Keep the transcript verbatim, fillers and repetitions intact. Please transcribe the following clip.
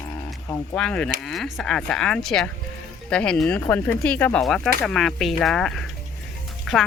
ของกว้างอยู่นะ สะอาดสะอ้านเชียร์ แต่เห็นคนพื้นที่ก็บอกว่าก็จะมาปีละ ครั้ง